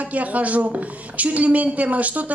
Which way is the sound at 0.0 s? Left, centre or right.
Right.